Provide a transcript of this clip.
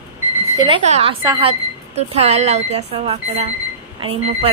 ते नाही का असा हात तू ठेवायला लावते असा वाकडा आणि मग.